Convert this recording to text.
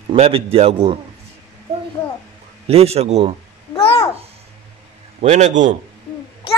ما بدي أقوم. ليش أقوم؟ قوم. وين أقوم؟